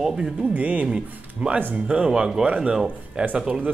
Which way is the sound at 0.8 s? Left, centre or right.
Centre.